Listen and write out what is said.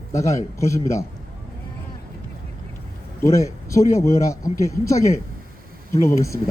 나갈 것입니다. 노래 소리여 모여라 함께 힘차게 불러보겠습니다.